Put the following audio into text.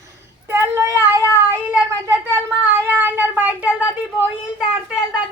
তেল লই আয়া ইলের মধ্যে তেল মা আয়া আইনার বাইট তেল দা দিব, ইল দার তেল দা।